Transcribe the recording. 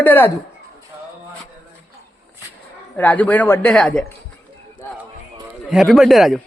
Birthday Raju. રાજુભાઈનો birthday છે આજે. Happy birthday Raju.